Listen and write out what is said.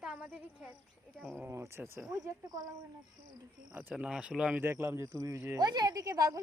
আমাদেরই ক্ষেত এটা। ও আচ্ছা আচ্ছা। ওই যে একটা কলা বাগান আছে ওইদিকে। আচ্ছা, না আসলে আমি দেখলাম যে তুমি ওই যে ওই যে এদিকে বাগুন।